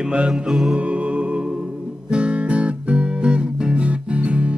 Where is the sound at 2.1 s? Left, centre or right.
Right.